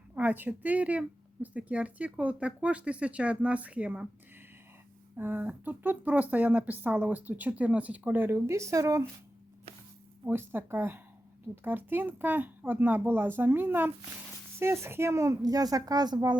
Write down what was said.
А4, ось такий артикул, також 1001 схема. Тут просто я написала ось тут 14 кольорів бісеру. Ось така тут картинка. Одна була заміна. Це схему я заказувала.